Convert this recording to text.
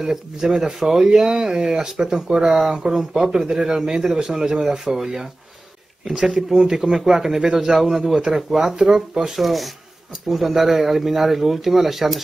Le gemme da foglia, aspetto ancora un po' per vedere realmente dove sono le gemme da foglia. In certi punti come qua, che ne vedo già 1, 2, 3, 4, posso appunto andare a eliminare l'ultima, lasciarne